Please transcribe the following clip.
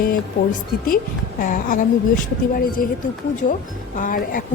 পরিস্থিতি। আগামী বৃহস্পতিবারে যেহেতু পুজো, আর এখন।